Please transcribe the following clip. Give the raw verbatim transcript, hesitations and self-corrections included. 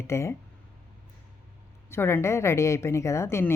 అయితే చూడండి, రెడీ అయిపోయినాయి కదా. దీన్ని.